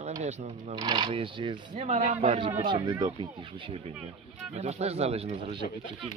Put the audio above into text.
Ale wiesz, no, na wyjeździe jest bardziej potrzebny doping niż u siebie, nie? Chociaż też zależy, no zależy jaki przeciwnik.